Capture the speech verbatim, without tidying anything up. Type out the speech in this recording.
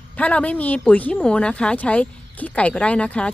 ถ้าเราไม่มีปุ๋ยขี้หมูนะคะ ใช้ขี้ไก่ก็ได้นะคะ